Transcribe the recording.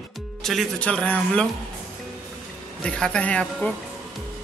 चलिए तो चल रहे हैं हम लोग, दिखाते हैं आपको।